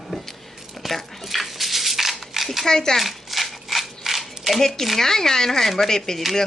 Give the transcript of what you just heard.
แล้วก็พริกไทยจ้ะ แอนเฮ็ดกินง่ายๆ นะคะ แอนบ่ได้ไปเรื่อ